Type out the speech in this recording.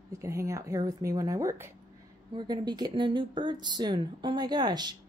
They can hang out here with me when I work. We're going to be getting a new bird soon. Oh my gosh.